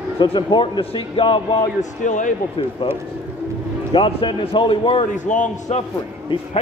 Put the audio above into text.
So it's important to seek God while you're still able to, folks. God said in His holy word, He's long-suffering. He's patient.